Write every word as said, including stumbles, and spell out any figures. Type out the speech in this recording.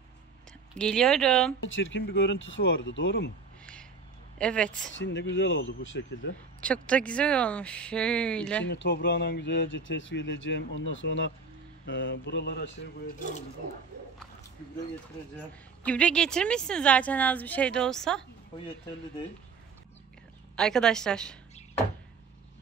Geliyorum. Çirkin bir görüntüsü vardı, doğru mu? Evet. Şimdi güzel oldu bu şekilde. Çok da güzel olmuş şöyle. İçini toprağına güzelce tesviyeleyeceğim. Ondan sonra e, buralara şey koyacağım. Gübre getireceğim. Gübre getirmişsin zaten az bir şey de olsa. O yeterli değil. Arkadaşlar.